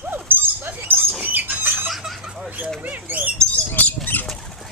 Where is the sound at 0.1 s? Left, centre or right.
Right.